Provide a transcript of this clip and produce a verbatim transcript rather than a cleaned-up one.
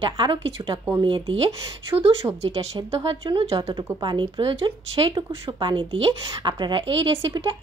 আরও কিছুটা কমিয়ে দিয়ে শুধু সবজিটা সেদ্ধ হওয়ার জন্য যতটুকু পানি প্রয়োজন সেইটুকু পানি দিয়ে আপনারা এই রেসিপিটা।